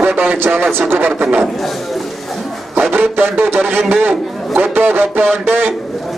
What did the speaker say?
చాలా సిగ్గుపడుతున్నాం. అభివృద్ధి అంటూ జరిగింది కొత్త గొప్ప అంటే.